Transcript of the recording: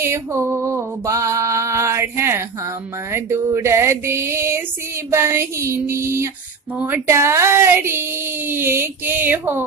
हो बाढ़। हम दूरदेसी बहिनिया मोटरी के हो।